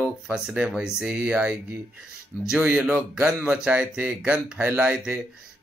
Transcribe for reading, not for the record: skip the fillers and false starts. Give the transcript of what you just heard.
फसलें वैसे ही आएगी। जो ये लोग गंद मचाए थे, गंद फैलाए थे।